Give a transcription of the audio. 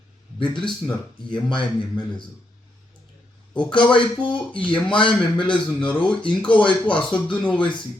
బెదిరిస్తున్నారు ఈ MIM MLAs. ఒకవైపు ఈ ఎంఐఎం ఎమ్మెల్యేస్ ఉన్నారు, ఇంకోవైపు అసదుద్దీన్ ఓవైసీ.